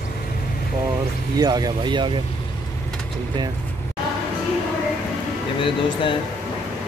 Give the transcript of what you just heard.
और ये आ गया भाई, आ गया, चलते हैं। ये मेरे दोस्त हैं।